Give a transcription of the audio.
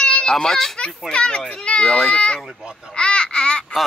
How much? 2.8 million. Really? I totally bought that one. Oh,